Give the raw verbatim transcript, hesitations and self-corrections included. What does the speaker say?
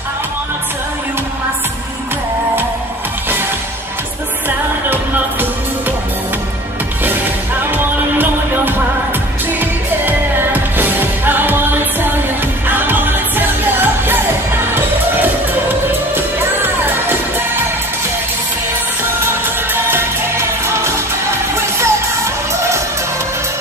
I wanna tell you my secret, just the sound of my breathing. I wanna know your heart beating. I wanna tell you, I wanna tell you, yeah. Yeah.